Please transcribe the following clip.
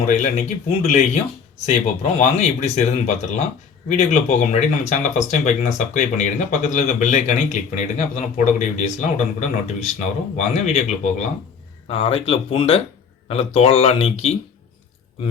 முறையில் இன்றைக்கி பூண்டு லேகியம் செய்ய போகிறோம். வாங்க எப்படி செய்கிறதுன்னு பார்த்துடலாம். வீடியோக்குள்ளே போக முன்னாடி நம்ம சேனலை ஃபஸ்ட் டைம் பார்த்தீங்கன்னா சப்ஸ்கிரைப் பண்ணிவிடுங்க. பக்கத்தில் இருக்க பெல் ஐக்கானையும் கிளிக் பண்ணிவிடுங்க. அப்போ தான் போடக்கூடிய வீடியோஸ்லாம் உடனுக்குடன் நோட்டிஃபிகேஷன் வரும். வாங்க வீடியோக்குள்ளே போகலாம். நான் அரை கிலோ பூண்டை நல்லா தோலெல்லாம் நீக்கி.